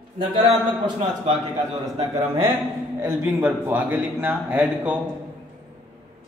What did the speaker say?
नकारात्मक प्रश्नार्थक वाक्य का जो रचना क्रम है, हेल्पिंग वर्ब को आगे लिखना, हेड को।